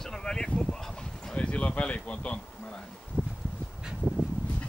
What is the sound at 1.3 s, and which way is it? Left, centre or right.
Insect, centre.